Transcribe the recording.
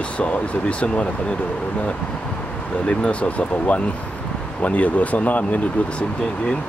Saw is a recent one according to the owner. The lameness was about one year ago. So now I'm going to do the same thing again.